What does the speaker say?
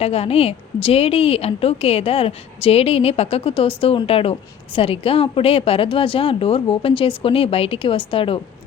పెట్టగానే జేడీ అంటూ కేదార్ జేడీని పక్కకు తోస్తూ ఉంటాడు. సరిగ్గా అప్పుడే భరద్వాజ డోర్ ఓపెన్ చేసుకుని బయటికి వస్తాడు.